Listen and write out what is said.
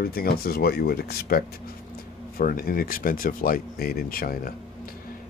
Everything else is what you would expect for an inexpensive light made in China.